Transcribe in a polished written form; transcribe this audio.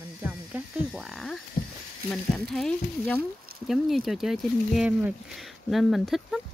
Mình trồng các cái quả, mình cảm thấy giống như trò chơi trên game rồi nên mình thích lắm.